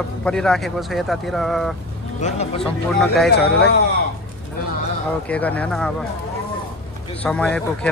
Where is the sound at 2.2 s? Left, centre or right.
Centre.